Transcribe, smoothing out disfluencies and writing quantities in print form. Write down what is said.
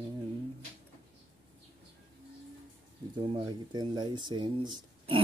Dito makikita yung license.